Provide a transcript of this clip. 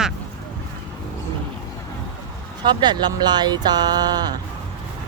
ชอบแดดลำไรจ้า